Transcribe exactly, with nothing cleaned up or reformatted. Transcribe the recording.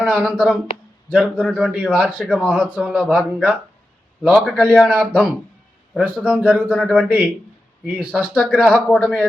అనంతరం జరుపుతున్నటువంటి వార్షిక మహోత్సవంలో భాగంగా లోక కళ్యాణార్థం ప్రస్తుతం జరుగుతున్నటువంటి ఈ షష్టగ్రహ కూటమి.